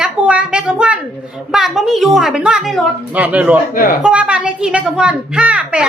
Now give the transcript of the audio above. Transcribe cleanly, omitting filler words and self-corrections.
ปู่ว่าแม่สมพรบ้านบ่มีอยู่ให้ไปนอนในรถ นอนในรถ เพราะว่าบ้านเลขที่แม่สมพร